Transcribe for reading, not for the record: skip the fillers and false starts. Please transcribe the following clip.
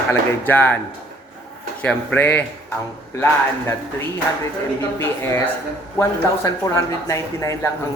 Nakalagay dyan. Siyempre, ang plan na 300 Mbps, 1,499 lang ang